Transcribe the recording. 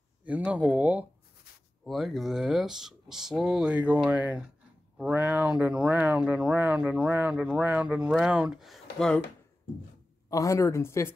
In the hole, like this, slowly going round and round and round and round and round and round, about 150